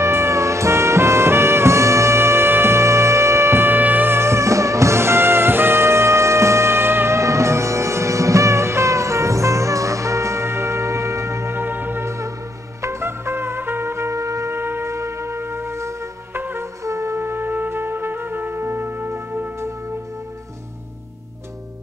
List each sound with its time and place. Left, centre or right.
0.0 s music: right
14.6 s music: right
16.3 s music: right
16.8 s music: right